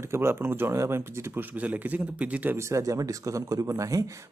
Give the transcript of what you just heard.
କେବଳ ଆପଣଙ୍କୁ ଜଣାଇବା ପାଇଁ ପିଜିଟି ପୋଷ୍ଟ ବିଷୟରେ ଲେଖିଛି, କିନ୍ତୁ ପିଜିଟି ବିଷୟରେ ଆଜି ଆମେ ଡିସ୍କସନ୍ କରିବୁ ନାହିଁ।